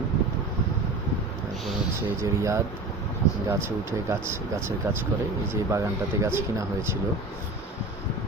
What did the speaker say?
তারপর হচ্ছে এই যে রিয়াদ গাছে উঠে গাছের কাজ করে। এই যে বাগানটাতে গাছ কিনা হয়েছিল।